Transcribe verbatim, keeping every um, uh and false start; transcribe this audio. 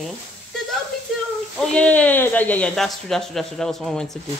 The dog me too. Oh yeah, yeah, yeah, yeah, yeah, yeah. That's true. That's true. That's true. That was what I went to do.